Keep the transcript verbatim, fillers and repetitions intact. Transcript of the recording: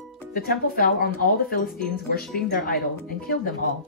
The temple fell on all the Philistines worshipping their idol and killed them all.